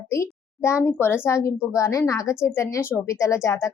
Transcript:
దాని కొనసాగింపుగానే నాగచైతన్య, శోభితల జాతకాలు.